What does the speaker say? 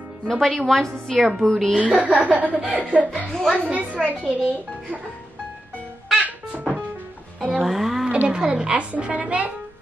Nobody wants to see your booty. What's this for, Katie? And then put an S in front of it.